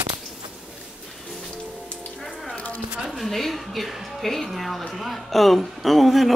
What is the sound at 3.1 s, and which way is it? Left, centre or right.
Music, centre.